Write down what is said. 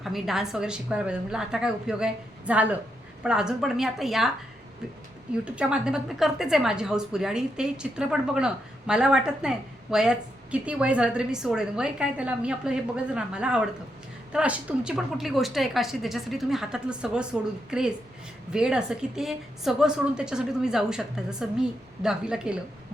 आम्ही डान्स वगैरे शिकवायला पाहिजे. म्हटलं आता काय उपयोग आहे, झालं. पण अजून पण मी आता या यूट्यूबच्या माध्यमातून करतेच आहे माझी हौस पुरी. आणि ते चित्रपट बघणं मला वाटत नाही वयात किती वय झालं तरी मी सोडेन. वय काय त्याला, मी आपलं हे बघत राहणार, मला आवडतं. तर अशी तुमची पण कुठली गोष्ट आहे का अशी, त्याच्यासाठी तुम्ही हातातलं सगळं सोडून, क्रेज, वेड असं की ते सगळं सोडून त्याच्यासाठी तुम्ही जाऊ शकता, जसं मी 10वीला केलं.